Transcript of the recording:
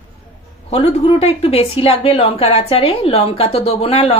হলুদ গুঁড়োটা একটু বেশি লাগবে লঙ্কার আচারে, লঙ্কা তো দেবো না।